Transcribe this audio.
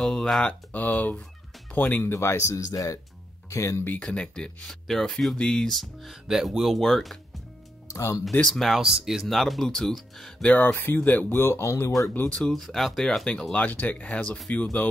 A lot of pointing devices that can be connected. There are a few of these that will work. This mouse is not a Bluetooth. There are a few that will only work Bluetooth out there. I think Logitech has a few of those.